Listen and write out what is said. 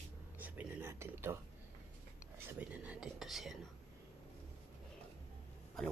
Sabi na natin to. Sabi na natin to si ano.